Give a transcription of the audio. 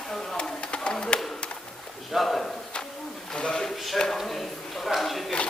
Stworzony. On był. Żaden. To znaczy w trakcie tych.